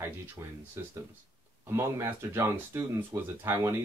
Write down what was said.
Taijiquan systems. Among Master Zhang's students was a Taiwanese